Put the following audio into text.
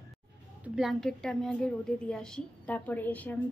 তো ব্ল্যাঙ্কেটটা আমি আগে রোদে দিয়ে আসি, তারপরে এসে আমি।